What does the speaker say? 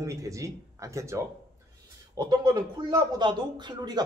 되지 않겠죠. 어떤 거는 콜라보다도 칼로리가